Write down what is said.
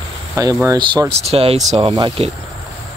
I am wearing shorts today, so I might get